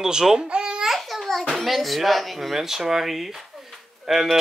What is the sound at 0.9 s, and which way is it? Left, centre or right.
Babbling, centre.